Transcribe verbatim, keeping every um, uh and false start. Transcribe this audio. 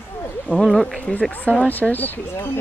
Oh, look, he's excited.